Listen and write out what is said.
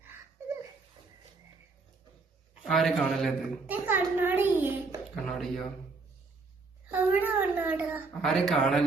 ആരെ കാണല്ലേ ഇത്? കണ്ണാടിയേ. കണ്ണാടിയോ? അവിടെ കണ്ണാട. ആരെ കാണല്ലേ?